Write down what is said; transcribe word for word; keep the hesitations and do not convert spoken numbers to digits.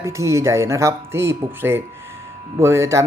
พิธีใหญ่นะครับ ที่ปลุกเสก โดยอาจารย์